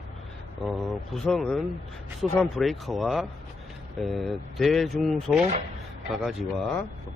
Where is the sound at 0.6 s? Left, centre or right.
Centre.